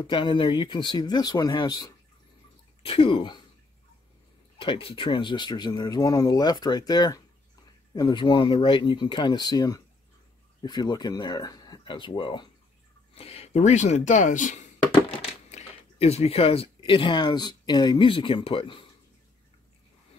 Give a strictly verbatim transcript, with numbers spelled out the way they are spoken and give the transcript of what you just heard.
Look down in there, you can see this one has two types of transistors in there. There's one on the left right there, and there's one on the right, and you can kind of see them if you look in there as well. The reason it does is because it has a music input.